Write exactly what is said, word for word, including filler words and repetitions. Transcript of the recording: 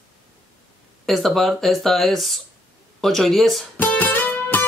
Esta parte, esta es ocho y diez.